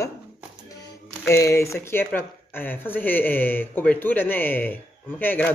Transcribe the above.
Isso aqui é pra fazer cobertura, né? Como que é?